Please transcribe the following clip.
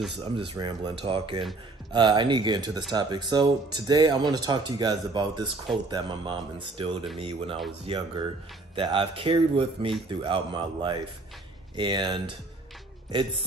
I'm just rambling, talking. I need to get into this topic. So today I want to talk to you guys about this quote that my mom instilled in me when I was younger that I've carried with me throughout my life. And it's